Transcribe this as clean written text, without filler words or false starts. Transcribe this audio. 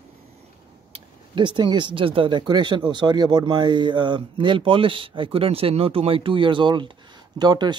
This thing is just the decoration. Oh, sorry about my nail polish. I couldn't say no to my 2 years old daughter.